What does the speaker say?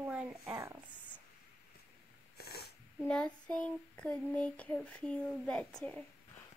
Else. Nothing could make her feel better.